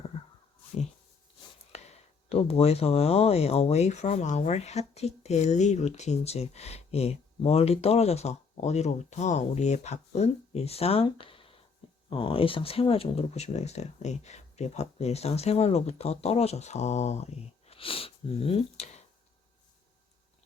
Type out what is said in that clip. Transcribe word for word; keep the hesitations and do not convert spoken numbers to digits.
예. 또 뭐에서요? 예, away from our hectic daily routines. 예, 멀리 떨어져서 어디로부터? 우리의 바쁜 일상 어, 일상생활 정도로 보시면 되겠어요. 예, 우리의 바쁜 일상생활로부터 떨어져서. 예. 음.